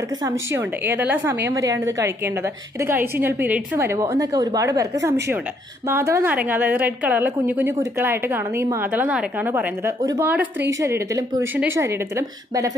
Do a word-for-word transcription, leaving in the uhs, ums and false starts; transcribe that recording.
പേർക്ക് സംശയമുണ്ട്, ഏതെല്ലാം സമയം വരെയാണ് ഇത് കഴിക്കേണ്ടത്, ഇത് കഴിച്ചു കഴിഞ്ഞാൽ പീരീഡ്സ് വരുമോ എന്നൊക്കെ ഒരുപാട് പേർക്ക് സംശയമുണ്ട്. മാതള നാരങ്ങ, അതായത് റെഡ് കളറിൽ കുഞ്ഞു കുഞ്ഞു കുരുക്കളായിട്ട് കാണുന്ന ഈ മാതള നാരങ്ങ എന്ന് പറയുന്നത് ഒരുപാട് സ്ത്രീ ശരീരത്തിലും പുരുഷന്റെ ശരീരത്തിലും ബെനിഫിറ്റ്.